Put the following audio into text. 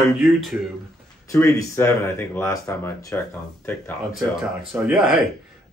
On YouTube. 287, I think, the last time I checked on TikTok. On TikTok. So, yeah, hey.